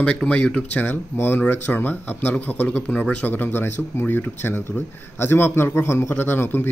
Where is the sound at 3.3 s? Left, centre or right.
Left.